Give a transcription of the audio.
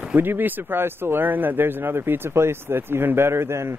Would you be surprised to learn that there's another pizza place that's even better than